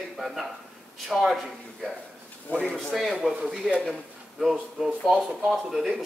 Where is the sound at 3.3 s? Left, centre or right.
Centre.